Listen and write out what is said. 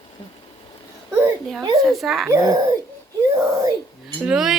เดี๋ยวช้าๆลุย